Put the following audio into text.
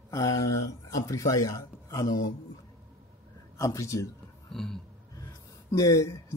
Amplifier、amplitude。で、